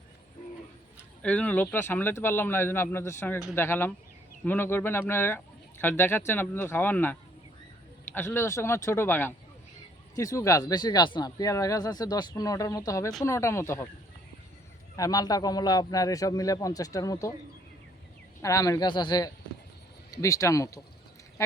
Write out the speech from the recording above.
এই জন্য লোভটা সামলাতে পারলাম না, এই জন্য আপনাদের সঙ্গে একটু দেখালাম। মনে করবেন আপনারা খালি দেখাচ্ছেন, আপনাদের খাওয়ার না। আসলে দর্শক, আমার ছোটো বাগান, কিছু গাছ, বেশি গাছ না। পেয়ারা গাছ আছে 10-15টার মতো হবে, 15টার মতো হবে। আর মালটা কমলা আপনার এসব মিলে 50টার মতো। আর আমের গাছ আছে 20টার মতো।